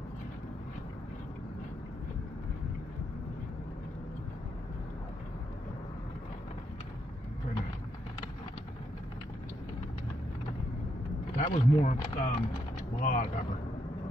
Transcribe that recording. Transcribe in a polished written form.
That was more, a lot of pepper.